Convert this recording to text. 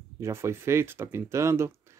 Já foi feito, tá pintando.